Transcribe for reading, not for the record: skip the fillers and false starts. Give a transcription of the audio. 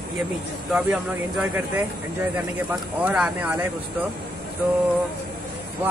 Yummy. तो अभी हम लोग एंजॉय करते हैं। एंजॉय करने के बाद और आने वाला है कुछ तो वो।